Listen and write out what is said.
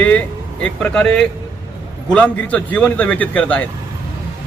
हे एक प्रकारे गुलामगिरीचं जीवन इथं व्यतीत करत आहेत.